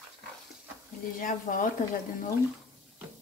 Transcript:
Ele já volta já de novo.